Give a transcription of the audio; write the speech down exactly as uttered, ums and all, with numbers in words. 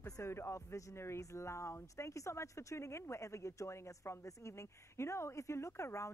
Episode of Visionaries Lounge. Thank you so much for tuning in wherever you're joining us from this evening. You know, if you look around